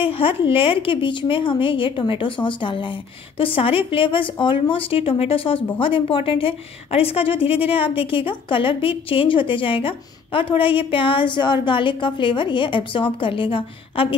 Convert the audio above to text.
हर layer के बीच में हमें ये टोमेटो सॉस डालना है। तो सारे फ्लेवर्स ऑलमोस्ट ये टोमेटो सॉस बहुत इंपॉर्टेंट है। और इसका जो धीरे धीरे आप देखिएगा कलर भी चेंज होते जाएगा और थोड़ा ये प्याज और गार्लिक का फ्लेवर ये एब्जॉर्ब कर लेगा। अब।